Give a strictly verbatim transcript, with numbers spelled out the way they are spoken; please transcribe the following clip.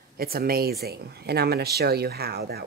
It's amazing. And I'm gonna show you how that